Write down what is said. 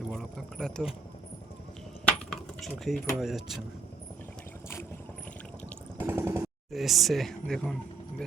বড় কাঁকড়া তো চোখেই পাওয়া যাচ্ছে না। এসছে দেখুন।